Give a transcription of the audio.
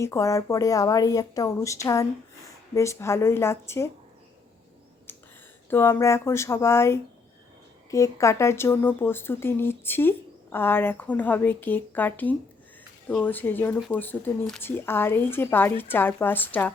করার পরে আবার এই একটা অনুষ্ঠান, বেশ ভালোই লাগছে। তো আমরা এখন সবাই কেক কাটার জন্য প্রস্তুতি নিচ্ছি, আর এখন হবে কেক কাটিং, তো সেই জন্য প্রস্তুতি নিচ্ছি। আর এই যে বাড়ির চারপাশটা।